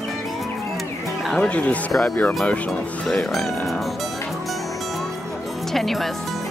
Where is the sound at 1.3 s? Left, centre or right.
Centre.